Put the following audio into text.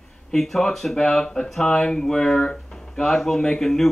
He talks about a time where God will make a new